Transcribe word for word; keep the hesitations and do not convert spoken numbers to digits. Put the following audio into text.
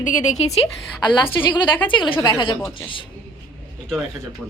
দিকে দেখিয়েছি, আর লাস্টে যেগুলো দেখাচ্ছি এগুলো সব এক হাজার পঞ্চাশ। এটাও এক হাজার পঞ্চাশ।